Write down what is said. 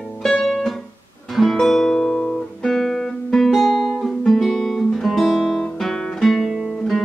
(no speech)